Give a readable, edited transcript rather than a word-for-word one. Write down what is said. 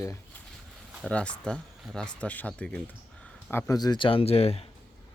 রাস্তার সাথে কিন্তু আপনি যদি চান যে।